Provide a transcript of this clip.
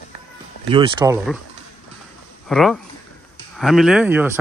यो स्टलहरू। र हामीले यो।